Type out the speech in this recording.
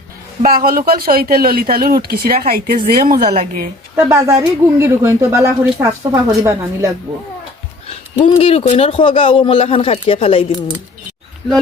বাকল উকল সইতে ললিতালুর হুটকি শিরা খাইতে যে মজা লাগে। তা বাজারি গুঙ্গি রুকইন তো বালা করি সাফ সাফা করি বানানি লাগবো। গুঙ্গি রুকইনর খগা ও মলাখান খাটিয়া ফেলাই দিমু।